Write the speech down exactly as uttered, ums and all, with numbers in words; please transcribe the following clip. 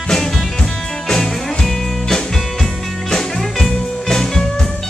(no speech)